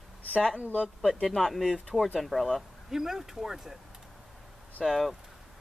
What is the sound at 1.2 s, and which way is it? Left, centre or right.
Speech, centre.